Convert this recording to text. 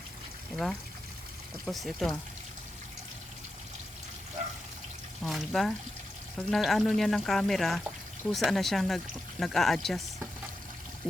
Diba? Tapos ito. Oh, diba? Pag na ano niya ng camera, kusa na siyang nag-a-adjust.